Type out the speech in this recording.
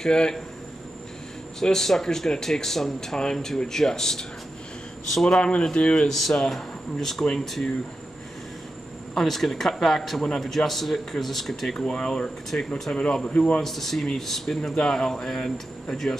Okay, so this sucker's going to take some time to adjust. So what I'm going to do is I'm just going to cut back to when I've adjusted it, because this could take a while or it could take no time at all. But who wants to see me spin the dial and adjust?